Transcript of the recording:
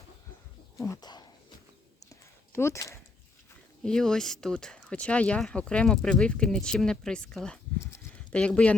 От. Тут і ось тут. Хоча я окремо прививки нічим не прискала. Та якби я